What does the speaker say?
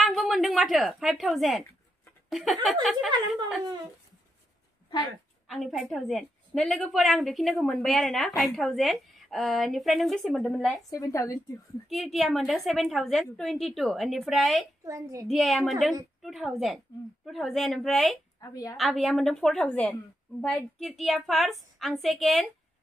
आंबो मोनदों माथो 5000। आंनि 5000। नै लोगोफोर, आं बेखिनिखौ मोनबाय आरो ना 5000। निफ्राय नों बेसे मोनदोंमोनलाय? 7002। किर्तिया मोनदों 7022। बेनिफ्राय दियाया मोनदों 2000 2000। ओमफ्राय आबैया मोनदों 4000। ओमफ्राय किर्तिया फार्स्ट, आं सेकेन्ड।